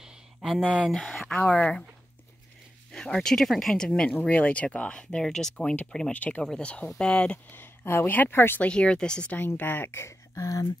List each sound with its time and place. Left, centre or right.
0.0 s a sound: centre
0.9 s speech: centre
1.2 s speech: centre
2.9 s speech: centre
4.1 s speech: left
6.1 s speech: left
6.4 s speech: centre
7.5 s speech: left
8.5 s speech: centre
9.6 s speech: left
9.9 s a sound: left